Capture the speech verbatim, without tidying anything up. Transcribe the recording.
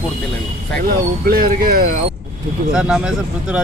ಕೊಡ್ತಿಲ್ಲ ಇವರು. ಎಲ್ಲ ಹುಬ್ಳಿಯವರಿಗೆ. ಸರ್, ನಮ್ಮ ಹೆಸರು ಪೃಥ್ವಿರಾಜ್.